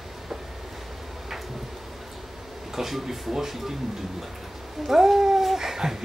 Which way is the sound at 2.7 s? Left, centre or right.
Centre.